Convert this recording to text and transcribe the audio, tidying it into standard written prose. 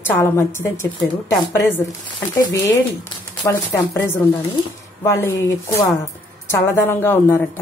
చాలా మంచిదని చెప్పారు. టెంపరేచర్ అంటే వేడి, వాళ్ళకి టెంపరేచర్ ఉండాలి. వాళ్ళు ఎక్కువ చల్లదనంగా ఉన్నారంట.